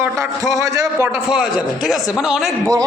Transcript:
ঠটা ঠ হয়ে যাবে, পটা ফ হয়ে যাবে, ঠিক আছে? মানে অনেক বড়।